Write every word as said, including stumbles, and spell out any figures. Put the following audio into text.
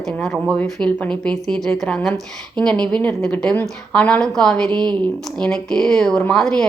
பார்த்திங்கன்னா ரொம்பவே ஃபீல் பண்ணி பேசிகிட்டு இருக்கிறாங்க. இங்கே நிவின் இருந்துக்கிட்டு, ஆனாலும் காவேரி எனக்கு ஒரு மாதிரி.